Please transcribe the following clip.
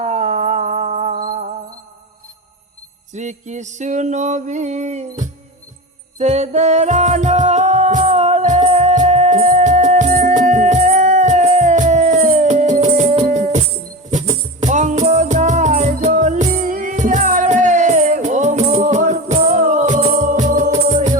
শ্রীকৃষ্ণ সেদের নলে অঙ্গ যায় জ্বলিয়া রে ও মোর।